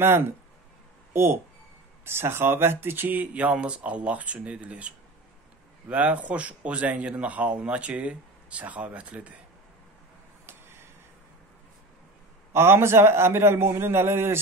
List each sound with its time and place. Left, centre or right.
0.0 s speech: right
10.4 s a sound: right
12.5 s a man's voice: right